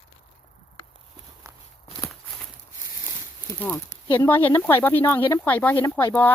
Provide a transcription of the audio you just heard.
พี่น้อง เห็นบ่ เห็นนำข่อยบ่พี่น้อง เห็นนำข่อยบ่ เห็นนำข่อยบ่